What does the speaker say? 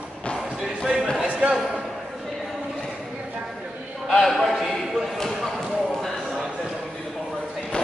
Let's do this movement, let's go. Rosie, if you want to do a couple more on that side, so we can do the whole rotation.